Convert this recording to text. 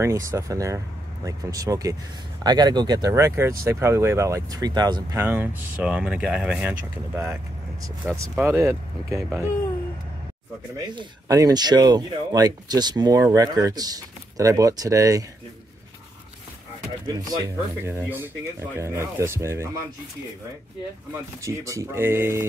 Bernie stuff in there, like from Smokey. I gotta go get the records. They probably weigh about like 3,000 pounds. So I'm gonna get. I have a hand truck in the back. That's about it. Okay, bye. Fucking amazing. I didn't even show, like, just more records that I bought today. I've been like perfect. The only thing is, like, now, like this maybe. I'm on GTA, right? Yeah. I'm on GTA, GTA.